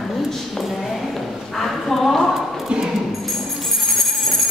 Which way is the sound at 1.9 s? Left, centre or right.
Centre.